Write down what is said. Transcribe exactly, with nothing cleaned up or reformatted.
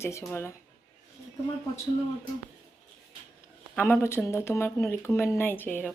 চাইছো বলো? তোমার পছন্দ মতো। আমার পছন্দ, তোমার কোনো রিকমেন্ড নাই যে এরকম?